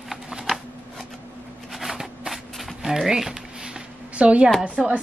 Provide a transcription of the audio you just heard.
All right. So yeah, so as